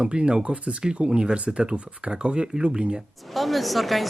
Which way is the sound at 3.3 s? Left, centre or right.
Centre.